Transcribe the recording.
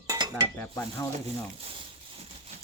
ลาบแบบบ้านเฮาเลยพี่น้อง